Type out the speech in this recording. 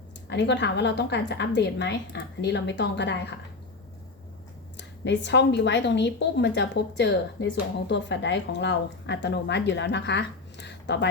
อันนี้ก็ถามว่าเราต้องการจะอัปเดตไหมอ่ะ อันนี้เราไม่ต้องก็ได้ค่ะ ในช่อง device ตรงนี้ปุ๊บ มันจะพบเจอในส่วนของตัวแฟลชไดรฟ์ของเราอัตโนมัติอยู่แล้วนะคะ ต่อไป